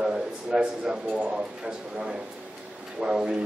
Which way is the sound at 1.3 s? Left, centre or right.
Centre.